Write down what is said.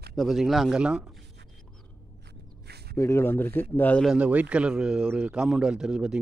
இந்த பார்த்தீங்களா, அங்கெல்லாம் வீடுகள் வந்திருக்கு. இந்த அதில் இந்த ஒயிட் கலர் ஒரு காம்பவுண்ட் வால் தெரியுது பார்த்தீங்களா.